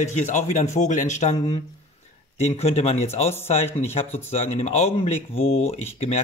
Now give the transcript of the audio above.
Hier ist auch wieder ein Vogel entstanden. Den könnte man jetzt auszeichnen. Ich habe sozusagen in dem Augenblick, wo ich gemerkt